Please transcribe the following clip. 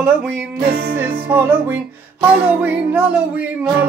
Halloween, this is Halloween, Halloween, Halloween, Halloween.